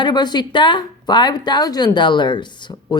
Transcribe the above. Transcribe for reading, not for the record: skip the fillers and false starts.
벌 수 있다? $5,000.